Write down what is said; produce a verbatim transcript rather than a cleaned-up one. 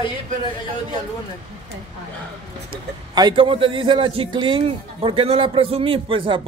Ahí, pero cayó el día lunes. Ahí como te dice la Chiclín, ¿por qué no la presumís? Pues.